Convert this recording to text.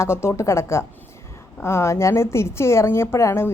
അകത്തോട്ട് കിടക്കുക. ഞാൻ തിരിച്ച് ഇറങ്ങിയപ്പോഴാണ്.